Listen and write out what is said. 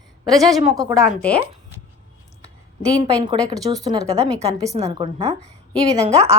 విరజాజి మొక్క కూడా అంతే. దీనిపైన కూడా ఇక్కడ చూస్తున్నారు కదా, మీకు కనిపిస్తుంది అనుకుంటున్నా. ఈ విధంగా.